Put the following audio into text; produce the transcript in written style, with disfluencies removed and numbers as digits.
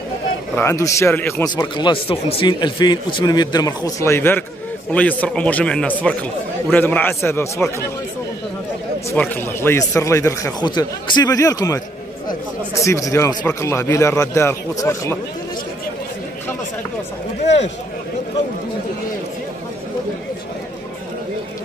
راه عنده الشارع الاخوان تبارك الله 56 2800 درهم الخوت، الله يبارك والله ييسر أمور جميع الناس تبارك الله. وبنادم راه عسابه تبارك الله تبارك الله، الله ييسر الله يدير الخير. خوت كسيبه ديالكم هذه، كسيبه ديالهم تبارك الله، بلال راه دار خوت تبارك الله. خلص عندو صاحبي باش.